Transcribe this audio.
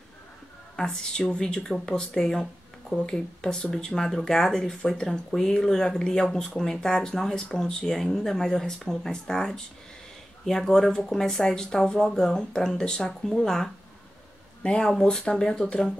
Assisti o vídeo que eu postei, eu coloquei pra subir de madrugada, ele foi tranquilo, já li alguns comentários, não respondi ainda, mas eu respondo mais tarde. E agora eu vou começar a editar o vlogão pra não deixar acumular, né? Almoço também eu tô tranquila.